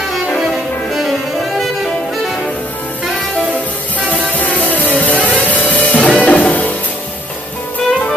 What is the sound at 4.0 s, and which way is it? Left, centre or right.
Music, left.